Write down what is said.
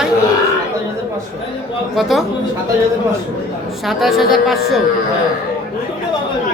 কত? 27,500।